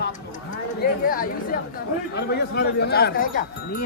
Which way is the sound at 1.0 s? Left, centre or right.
Left.